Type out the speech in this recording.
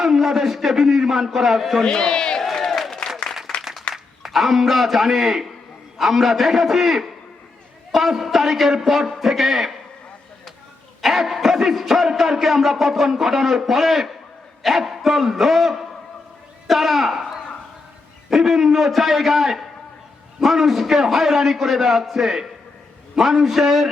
বাংলাদেশকে বিনির্মাণ করার জন্য। আমরা জানি, আমরা দেখেছি 5 তারিখের পর থেকে এক ফ্যাসিস্ট সরকারকে আমরা পতন ঘটানোর পরে একদল লোক তারা বিভিন্ন জায়গায় মানুষকে হয়রানি করে বেড়াচ্ছে, মানুষের।